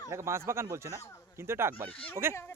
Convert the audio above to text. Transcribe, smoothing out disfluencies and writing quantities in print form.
এটাকে বাঁশবাগান বলছে না, কিন্তু এটা আকবাড়ি। ওকে।